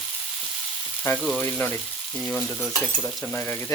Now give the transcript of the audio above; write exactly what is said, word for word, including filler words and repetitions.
ಹಾಗೂ ಇಲ್ಲಿ ನೋಡಿ, ಈ ಒಂದು ದೋಸೆ ಕೂಡ ಚೆನ್ನಾಗಾಗಿದೆ.